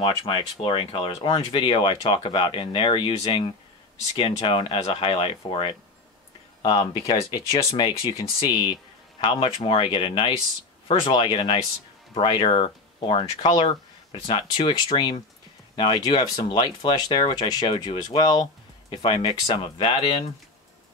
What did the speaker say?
Watch my Exploring Colors Orange video. I talk about in there using skin tone as a highlight for it, because it just makes, you can see how much more I get a nice, first of all, I get a nice brighter orange color, but it's not too extreme. Now I do have some light flesh there, which I showed you as well. If I mix some of that in,